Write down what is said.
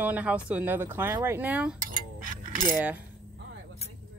On the house to another client right now. Oh, okay. Yeah. All right. Well, thank you.